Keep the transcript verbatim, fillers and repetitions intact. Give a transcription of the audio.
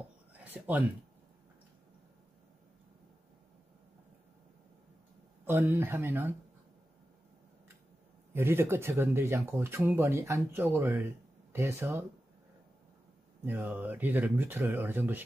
On. On 하면은 리드 끝을 건드리지 않고 충분히 안쪽을 대서 어, 리드를 mute를 어느 정도.